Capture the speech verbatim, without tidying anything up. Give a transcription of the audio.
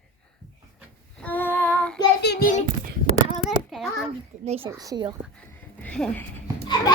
Aa, Geldi. Telefon gitti. Neyse, bir şey yok.